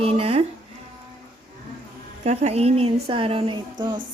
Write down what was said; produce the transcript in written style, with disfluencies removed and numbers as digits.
Na kakainin sa araw na ito.